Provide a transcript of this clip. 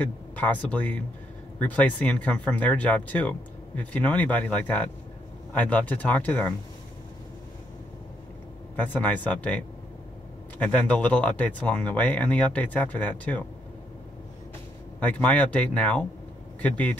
Could possibly replace the income from their job too. If you know anybody like that, I'd love to talk to them. That's a nice update. And then the little updates along the way and the updates after that too. Like my update now could be